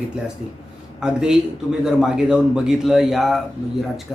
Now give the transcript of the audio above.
बघितल्या असतील. अगदी तुम्ही जर मागे जाऊन बघितलं या म्हणजे राजकारण.